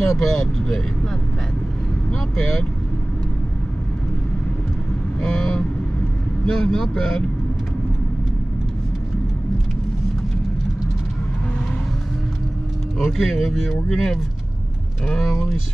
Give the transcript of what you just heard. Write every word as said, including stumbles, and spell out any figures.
Not bad today. Not bad. Not bad. Uh, no, not bad. Okay, Olivia, we're gonna have, uh, let me see.